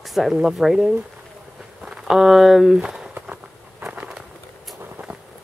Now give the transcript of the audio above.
Because I love writing.